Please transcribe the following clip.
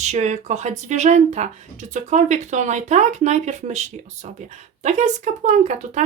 Kochać zwierzęta, czy cokolwiek, to ona i tak najpierw myśli o sobie. Tak jest kapłanka, totalnie.